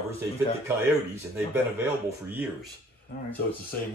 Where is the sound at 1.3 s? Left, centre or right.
Centre.